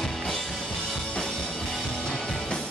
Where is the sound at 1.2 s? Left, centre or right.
Left.